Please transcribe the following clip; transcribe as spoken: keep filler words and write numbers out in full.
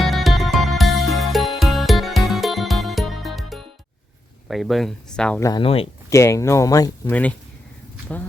ไปเบิ่งสาวลาน้อยแกงหน่อไม้มื้อนี้ ป้า